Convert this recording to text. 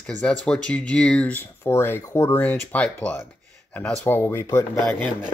Because that's what you'd use for a 1/4 inch pipe plug. And that's what we'll be putting back in there.